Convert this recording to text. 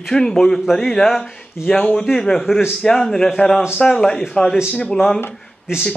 Bütün boyutlarıyla Yahudi ve Hristiyan referanslarla ifadesini bulan disiplin.